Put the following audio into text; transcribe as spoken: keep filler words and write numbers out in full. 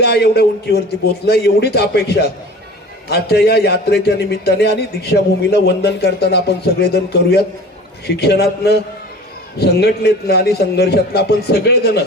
एवढ्या उंचीवरती पोहोचला, एवढीच अपेक्षा आजच्या या यात्रेच्या निमित्ताने आणि दीक्षाभूमीला वंदन करताना आपण सगळेजण करूयात. शिक्षणातनं, संघटनेतनं आणि संघर्षातनं आपण सगळेजण.